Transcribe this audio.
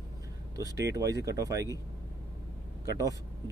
तो state wise ही cut off आएगी। Cut off.